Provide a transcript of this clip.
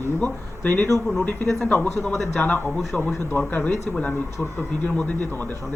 দিব। তো এই নোটিফিকেশানটা অবশ্যই তোমাদের জানা অবশ্যই অবশ্যই দরকার রয়েছে বলে আমি ছোট্ট ভিডিওর মধ্যে দিয়ে তোমাদের সঙ্গে।